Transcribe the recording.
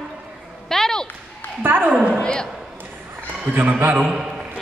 Battle! Battle. Yeah. We're going to battle.